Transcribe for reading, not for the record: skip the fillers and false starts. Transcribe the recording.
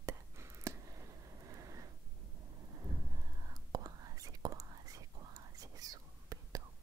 Quasi, quasi, quasi subito.